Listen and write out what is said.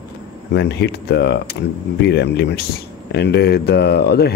when hit the VRAM limits. And the other